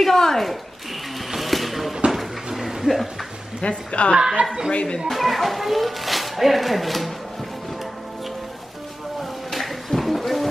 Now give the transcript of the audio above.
Go. That's Raven. Oh yeah, go ahead, baby.